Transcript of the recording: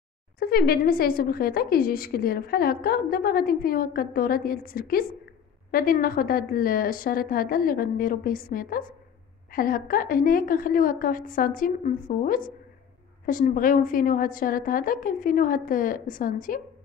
صافي بعد ما ساليتو بالخيطه كيجي الشكل ديالو بحال هكا. دابا غادي نفينيو هكا الدورة ديال التركيز. غادي ناخذ هاد الشريط هذا اللي غنديرو به السميطات بحال هكا. هنايا كنخليو هكا واحد سنتيم مفوت، فاش نبغيو نفينيو هاد الشريط هذا كنفينيو هاد سنتيم.